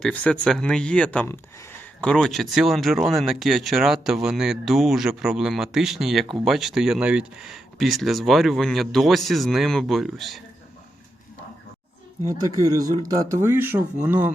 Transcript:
І все це гниє там. Коротше, ці лонжерони на Kia Cerato, вони дуже проблематичні. Як ви бачите, я навіть після зварювання досі з ними борюсь. Ну, такий результат вийшов. Воно